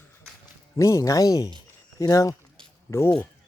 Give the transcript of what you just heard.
นี่ไง พี่นางดู